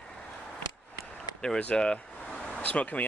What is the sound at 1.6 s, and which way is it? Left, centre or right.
Speech, left.